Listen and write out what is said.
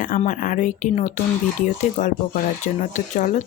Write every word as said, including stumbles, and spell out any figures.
আমার আরও একটি নতুন ভিডিওতে গল্প করার জন্য। তো চলো।